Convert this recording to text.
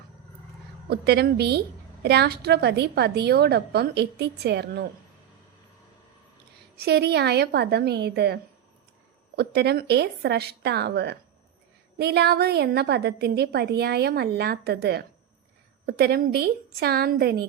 ഉത്തരം ബി, രാഷ്ട്രപതി പതിയോടൊപ്പം എത്തിച്ചേർന്നു. ശരിയായ പദമേത്? ഉത്തരം എ, സ്രഷ്ടാവ്. നിലാവ് എന്ന പദത്തിന്റെ പര്യായമല്ലാത്തത്? ഉത്തരം ഡി, ചാന്ദനി.